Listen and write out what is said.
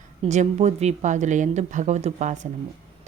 జంబూద్వీపాదులయందు భగవదుపాసనము.